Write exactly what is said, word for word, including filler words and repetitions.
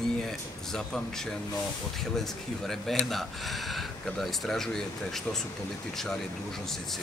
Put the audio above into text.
Nije zapamćeno od helenskih vremena kada istražujete što su političari, dužnosnici.